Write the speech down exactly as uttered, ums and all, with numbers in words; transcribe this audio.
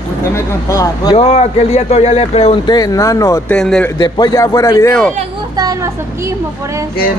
Usted me contó. Yo aquel día todavía le pregunté, Nano, te, de, después ya fuera de video. Le gusta el masoquismo, por eso.